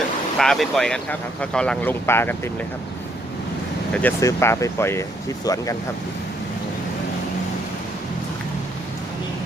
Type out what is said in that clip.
ปลาไปปล่อยกันครับเขากำลังลงปลากันเต็มเลยครับ เดี๋ยวจะซื้อปลาไปปล่อยที่สวนกันครับ